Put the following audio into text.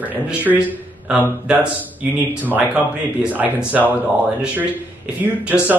Industries. That's unique to my company because I can sell into all industries. If you just sell